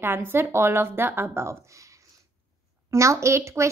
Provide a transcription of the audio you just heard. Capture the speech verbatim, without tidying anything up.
Answer, all of the above. Now eighth question.